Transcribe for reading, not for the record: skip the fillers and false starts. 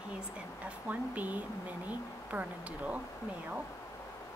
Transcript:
He's an F1B mini Bernedoodle male.